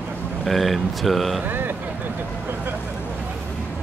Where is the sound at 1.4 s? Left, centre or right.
Right.